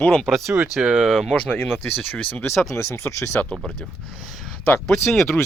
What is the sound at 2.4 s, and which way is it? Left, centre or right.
Speech, left.